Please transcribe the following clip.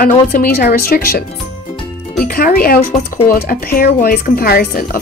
and also meet our restrictions? We carry out what's called a pairwise comparison of